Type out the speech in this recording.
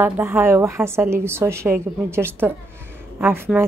Dhahayo waxaasaa liiga soo sheegay ma jirto caafimaad.